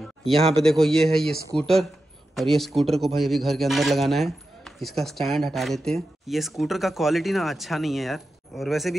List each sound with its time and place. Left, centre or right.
0.4 s speech: centre
0.7 s a man's voice: centre